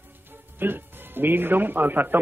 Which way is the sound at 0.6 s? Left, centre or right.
Right.